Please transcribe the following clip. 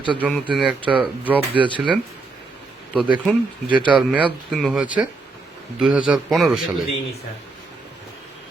এটার জন্য তিনি একটা ড্রপ দিয়েছিলেন। তো দেখুন, যেটার মেয়াদ উত্তীর্ণ হয়েছে 2015 সালে। দিইনি স্যার।